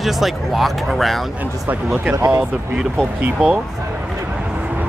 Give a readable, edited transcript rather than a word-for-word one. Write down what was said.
Just like walk around and just like look at all the beautiful people.